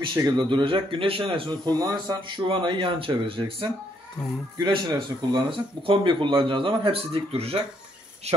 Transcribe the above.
Bir şekilde duracak. Güneş enerjisini kullanırsan şu vanayı yan çevireceksin. Tamam. Güneş enerjisini kullanırsan, bu kombi kullanacağın zaman hepsi dik duracak.